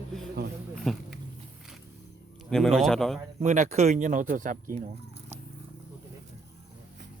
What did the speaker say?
เนี่ยไม่ค่อยชัดหรอก มือน่ะเคยเนี่ยเนาะโทรศัพท์กี่เนาะ